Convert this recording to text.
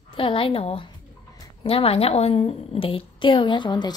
Twb laib no, nyab mas nyab ua ntev tiag, nyab tseem ua ntev.